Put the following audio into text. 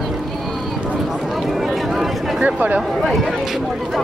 Group photo.